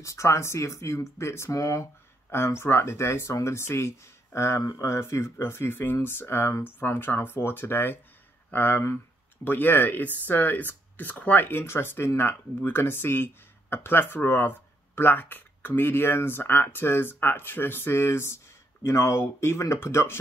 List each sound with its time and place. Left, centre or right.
0.0 s speech: left